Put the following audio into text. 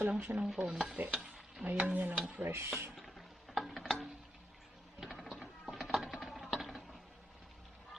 Lang siya ng konti. Ayun niya ng fresh.